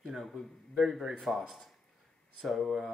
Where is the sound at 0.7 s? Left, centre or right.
Centre.